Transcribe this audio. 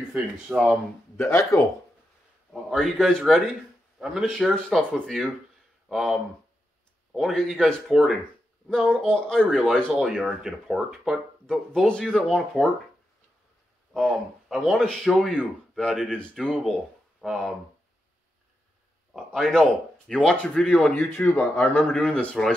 Things. The Echo. Are you guys ready? I'm going to share stuff with you. I want to get you guys porting. Now, I realize all you aren't going to port, but those of you that want to port, I want to show you that it is doable. I know you watch a video on YouTube. I remember doing this when I